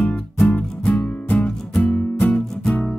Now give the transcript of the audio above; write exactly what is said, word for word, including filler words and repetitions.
(no speech)